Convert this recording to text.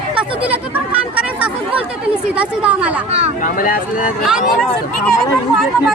कसं दिलं तर पण काम करायचं असंच बोलते त्यांनी सीधा सीधा आम्हाला. आणि सुट्टी.